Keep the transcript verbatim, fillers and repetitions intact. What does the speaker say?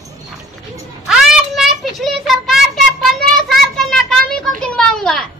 आज मैं पिछली सरकार के पंद्रह साल के नाकामी को गिनवाऊंगा।